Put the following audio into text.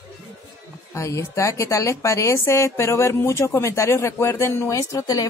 Ahí está, ¿qué tal les parece? Espero ver muchos comentarios. Recuerden nuestro teléfono.